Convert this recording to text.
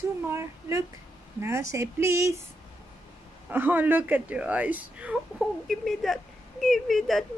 Two more. Look. Now say please. Oh, look at your eyes. Oh, give me that. Give me that.